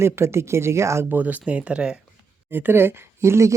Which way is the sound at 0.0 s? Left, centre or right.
Right.